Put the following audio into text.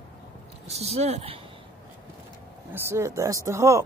This is it. That's it. That's the hook.